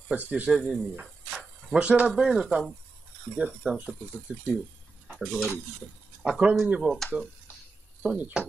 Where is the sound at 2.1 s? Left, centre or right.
Centre.